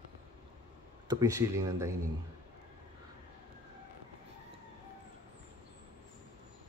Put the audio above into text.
Ito po yung ceiling ng dining.